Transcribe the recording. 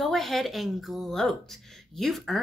Go ahead and gloat. You've earned.